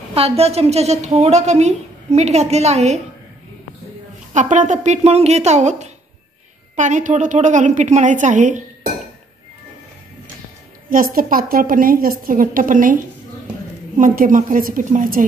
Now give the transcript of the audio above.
अर्धा चमच्याच्या थोडं कमी मीठ घातलेलं आहे. आपण आता पीठ मळून घेत आहोत. पाणी थोडं थोडं घालून पीठ मळायचं आहे. जास्त पातळ पण नाही, जास्त घट्ट पण नाही, मध्यम आकाराचं पीठ मळायचं आहे.